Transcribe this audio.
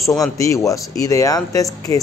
Son antiguas y de antes que